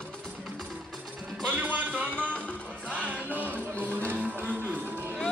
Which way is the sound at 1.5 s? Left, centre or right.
Right.